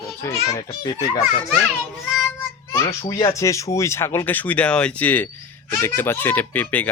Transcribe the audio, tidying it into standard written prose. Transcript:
এখানে একটা পেঁপে গাছ আছে, ওগুলো সুই আছে, সুই, ছাগলকে সুই দেওয়া হয়েছে। তো দেখতে পাচ্ছ এটা পেঁপে।